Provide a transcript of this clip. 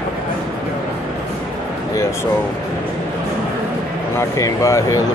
Yeah, so when I came by here,